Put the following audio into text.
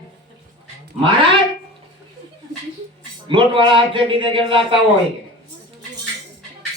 મહારાજ લોટવાળા હાથે બીજે ઘેર જાતા હોય.